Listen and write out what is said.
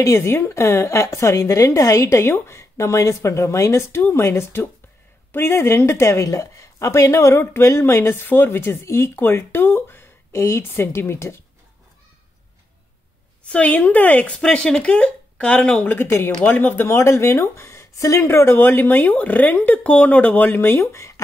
ரேடியஸையும், sorry, இந்த ரெண்டு ஹைட்டையும் நான் மைனஸ் பண்ணுறேன். -2 -2, புரியுதா? இது ரெண்டு தேவையில்லை. அப்போ என்ன வரும்? 12 minus 4 which is equal to 8 centimetre. So இந்த எக்ஸ்பிரஷனுக்கு காரணம் உங்களுக்கு தெரியும். Volume of the model வேணும். சிலிண்டரோட வால்யூமையும் ரெண்டு கோனோட வால்யூமையும்.